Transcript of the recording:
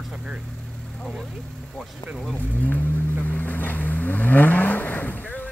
First time hearing it. Oh, really? Well, she's been a little.